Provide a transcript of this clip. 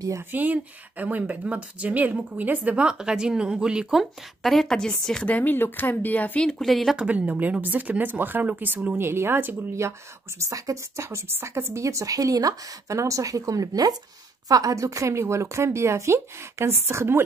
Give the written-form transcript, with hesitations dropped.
Biafine. المهم بعد ما ضفت جميع المكونات، دابا غادي نقول لكم الطريقة ديال استخدامي la crème Biafine كل ليلة قبل النوم، لأنه بزاف البنات مؤخرا ولاو كيسولوني عليها، تيقولوا لي واش بصح كتفتح، واش بصح كتبيض، شرحي لينا. فأنا غنشرح لكم البنات. فهاد la crème اللي هو la crème Biafine كنستخدمو.